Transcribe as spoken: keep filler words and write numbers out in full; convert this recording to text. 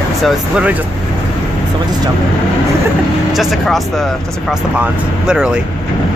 So it's literally just someone just jumped just across the just across the pond, literally.